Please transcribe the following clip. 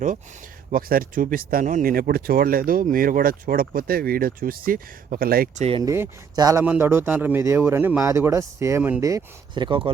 ఒకసారి చూపిస్తాను. నేను ఎప్పుడు చూడలేదు, మీరు కూడా చూడకపోతే వీడియో చూసి ఒక లైక్ చేయండి. చాలామంది అడుగుతున్నారు మీది ఏ ఊరని. మాది కూడా సేమ్ అండి, శ్రీకాకుళం.